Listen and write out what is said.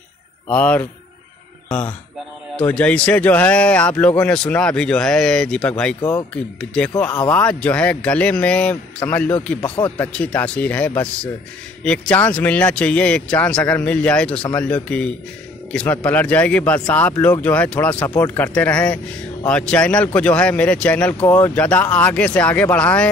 और हाँ, तो जैसे जो है आप लोगों ने सुना अभी जो है दीपक भाई को कि देखो आवाज़ जो है गले में समझ लो कि बहुत अच्छी तासीर है, बस एक चांस मिलना चाहिए। एक चांस अगर मिल जाए तो समझ लो कि किस्मत पलट जाएगी। बस आप लोग जो है थोड़ा सपोर्ट करते रहें और चैनल को जो है, मेरे चैनल को ज़्यादा आगे से आगे बढ़ाएं।